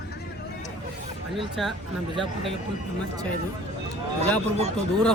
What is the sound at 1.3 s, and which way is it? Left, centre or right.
Speech, centre.